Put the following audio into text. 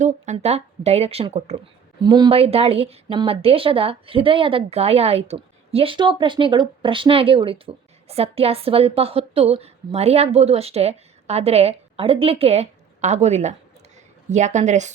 ಅಂತ ಡೈರೆಕ್ಷನ್ ಕೊಟ್ಟರು. ಮುಂಬೈ ದಾಳಿ ನಮ್ಮ ದೇಶದ ಹೃದಯದ ಗಾಯ ಆಯಿತು. ಎಷ್ಟೋ ಪ್ರಶ್ನೆಗಳು ಪ್ರಶ್ನೆಯಾಗೆ ಉಳಿತ್ವು. ಸತ್ಯ ಸ್ವಲ್ಪ ಹೊತ್ತು ಮರೆಯಾಗ್ಬೋದು ಅಷ್ಟೇ, ಆದರೆ ಅಡಗಲಿಕ್ಕೆ ಆಗೋದಿಲ್ಲ. ಯಾಕಂದರೆ.